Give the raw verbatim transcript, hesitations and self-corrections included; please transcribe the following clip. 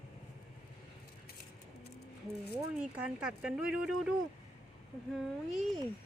โหมีการกัดกันด้วยดูดูดู โอ้โหนี่